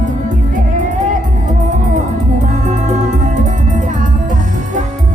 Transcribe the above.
คิดเด็กโอ้ผู้บ่าวจากกันวัน